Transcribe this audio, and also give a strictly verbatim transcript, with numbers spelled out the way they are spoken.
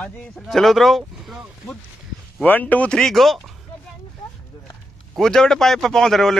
चलो उतरो, one two three go. कूद जाओ बेटा, पाइप पे पाँव धरो।